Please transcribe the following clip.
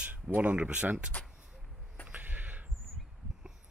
100%.